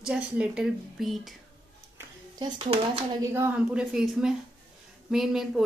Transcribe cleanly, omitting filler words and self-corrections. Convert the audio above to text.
Just little bit, just थोड़ा सा लगेगा और हम पूरे फेस में मेन मेन।